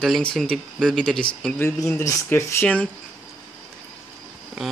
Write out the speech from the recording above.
The links will be in the description.